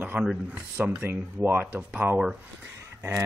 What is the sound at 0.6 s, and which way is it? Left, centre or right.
Speech, right.